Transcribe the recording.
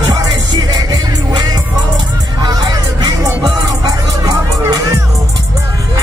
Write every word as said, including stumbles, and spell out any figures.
Talk that shit that they be waiting for. I like the big one, but I'm about to go cop a.